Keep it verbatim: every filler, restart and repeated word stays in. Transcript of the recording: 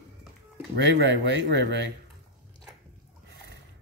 Ray Ray, wait, Ray Ray.